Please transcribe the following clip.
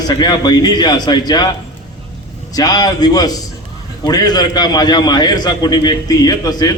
सगळ्या बहिणी ज्या असायच्या, 4 दिवस पुढे जर का माझ्या माहेरचा कोणी व्यक्ती येत असेल.